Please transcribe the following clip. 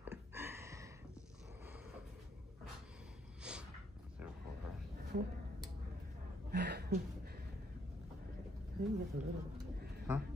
Huh?